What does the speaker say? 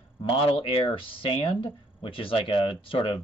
Model Air Sand, which is like a sort of